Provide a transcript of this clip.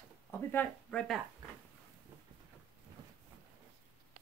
I'll be right back.